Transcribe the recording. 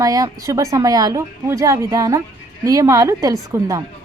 శుభ సమయాలు, పూజా విధానం, నియమాలు తెలుసుకుందాం.